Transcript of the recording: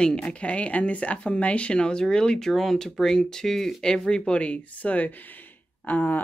Okay, and this affirmation I was really drawn to bring to everybody. So